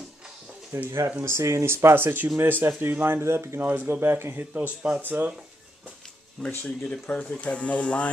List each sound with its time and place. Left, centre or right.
0.7 s speech: right
2.2 s speech: right
3.6 s speech: right
4.6 s speech: right
5.0 s speech: right
6.4 s speech: left